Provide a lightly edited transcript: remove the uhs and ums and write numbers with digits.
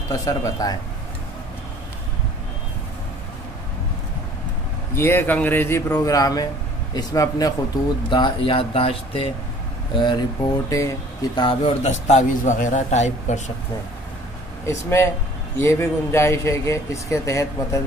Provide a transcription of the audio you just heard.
मुख्तसर बताएं। ये एक अंग्रेज़ी प्रोग्राम है। इसमें अपने ख़ुतूत, याददाश्तें, रिपोर्टें, किताबें और दस्तावेज़ वग़ैरह टाइप कर सकते हैं। इसमें यह भी गुंजाइश है कि इसके तहत मतन।